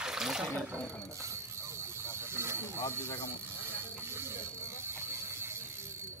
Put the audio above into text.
সমস্যা নেই। বাদ দিয়ে জায়গা মতো।